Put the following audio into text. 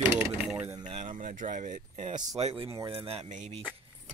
Do a little bit more than that. I'm going to drive it slightly more than that maybe.